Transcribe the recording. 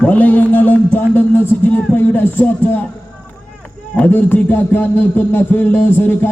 വലയങ്ങളും താണ്ടുന്ന സിജിലിപ്പയുടെ shot. അതിർത്തി കാക്കാൻ നിൽക്കുന്ന ഫീൽഡേഴ്സ് ഒരു.